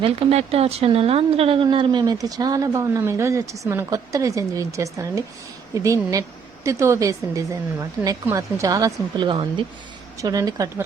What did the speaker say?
Welcome back to our channel. అందరూ ఎలాగున్నారు? మేమైతే చాలా బాగున్నాం. ఈరోజు వచ్చేసి మనం కొత్త డిజైన్ చూపించేస్తానండి. ఇది నెట్తో వేసిన డిజైన్ అనమాట. నెక్ మాత్రం చాలా సింపుల్గా ఉంది చూడండి. Cut work.